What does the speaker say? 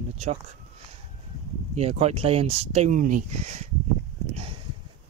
The chalk. Yeah, quite clay and stony.